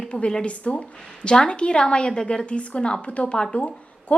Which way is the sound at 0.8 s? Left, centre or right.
Left.